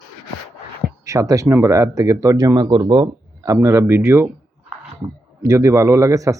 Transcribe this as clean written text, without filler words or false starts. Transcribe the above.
27 নম্বর আয়াত থেকে তর্জমা করব। আপনারা ভিডিও যদি ভালো লাগে।